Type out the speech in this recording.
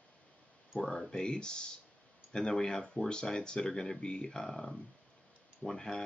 for our base. And then we have four sides that are going to be 1/2,